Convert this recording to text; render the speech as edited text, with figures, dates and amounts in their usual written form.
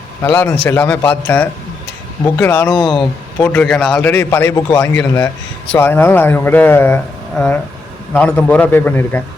நல்லா இருந்துச்சு, எல்லாமே பார்த்தேன். புக்கு நானும் போட்டிருக்கேன். நான் ஆல்ரெடி பழைய புக்கு வாங்கியிருந்தேன். ஸோ அதனால் நான் இவங்ககிட்ட 450 ரூபா பே பண்ணியிருக்கேன்.